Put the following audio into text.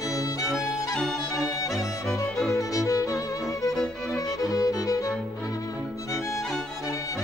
(no speech)